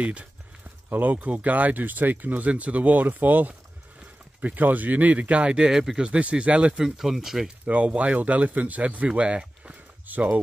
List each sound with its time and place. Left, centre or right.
0.0 s speech: right
0.8 s speech: right
5.7 s speech: centre
6.0 s speech: right
6.8 s speech: centre
7.6 s speech: right
10.0 s speech: right